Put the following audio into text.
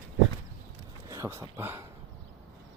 Sapa.